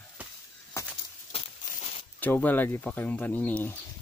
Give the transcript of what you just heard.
Coba lagi pakai umpan ini.